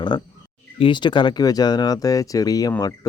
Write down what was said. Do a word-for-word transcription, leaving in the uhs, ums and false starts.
East കലക്കി വെച്ച് അതിനകത്തെ ചെറിയ മട്ട്.